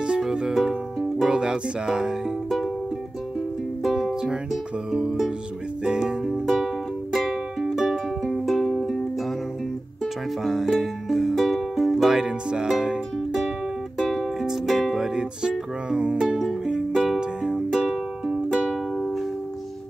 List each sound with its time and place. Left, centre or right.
0.3 s music: centre
3.8 s music: centre
5.9 s music: centre
10.4 s music: centre
13.9 s music: centre
15.9 s music: centre
16.9 s music: centre
17.2 s music: centre
17.6 s music: centre
18.5 s music: centre
18.9 s music: centre